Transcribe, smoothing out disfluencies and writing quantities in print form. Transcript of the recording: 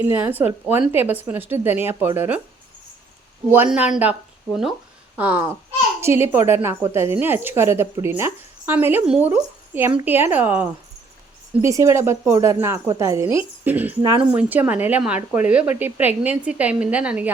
ಇಲ್ಲಿ ನಾನು ಸ್ವಲ್ಪ 1 ಟೇಬಲ್ ಸ್ಪೂನಷ್ಟು ಧನಿಯಾ powder, 1.5 spoon chilli ಪೌಡರ್ನ ಹಾಕೋತಾ ಇದ್ದೀನಿ, ಅಚ್ಕಾರದ ಪುಡಿನ. ಆಮೇಲೆ 3 MTR bisibelebath ಪೌಡರ್ನ ಹಾಕೋತಾ ಇದ್ದೀನಿ. ನಾನು ಮುಂಚೆ ಮನೇಲೇ ಮಾಡ್ಕೊಳ್ಳಿವೆ, ಬಟ್ ಈ ಪ್ರೆಗ್ನೆನ್ಸಿ ಟೈಮಿಂದ ನನಗೆ.